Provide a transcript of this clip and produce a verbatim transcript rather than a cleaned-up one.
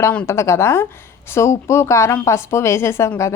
ఉంటుంది కదా. సో ఉప్పు, కారం, పసుపు వేసేసాం కదా.